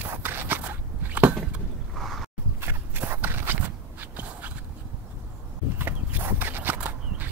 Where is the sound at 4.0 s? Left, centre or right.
Right.